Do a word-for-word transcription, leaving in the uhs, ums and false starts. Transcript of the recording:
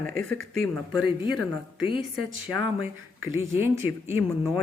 Ефективно, перевірено тисячами клієнтів і мною.